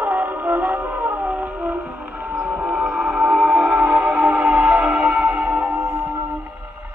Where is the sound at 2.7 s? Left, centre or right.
Centre; by 5.6 s right.